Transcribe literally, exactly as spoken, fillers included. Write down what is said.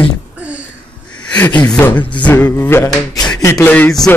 He runs around, he plays.